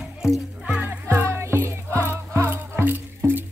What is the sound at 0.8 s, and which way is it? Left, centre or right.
Music, right.